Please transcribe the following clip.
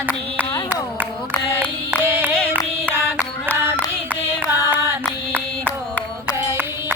हो गई ए, मीरा गुरां दी दीवानी हो गई।